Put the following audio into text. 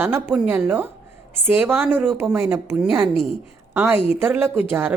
తన పుణ్యంలో సేవానురూపమైన పుణ్యాన్ని ఆ ఇతరులకు.